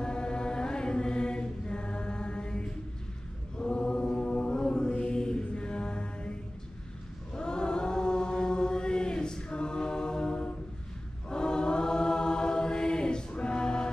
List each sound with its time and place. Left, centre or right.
0.0 s mantra: left
7.3 s chant: left
11.2 s choir: left